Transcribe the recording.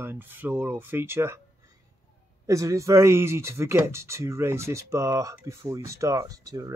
Flaw or feature is that it's very easy to forget to raise this bar before you start to.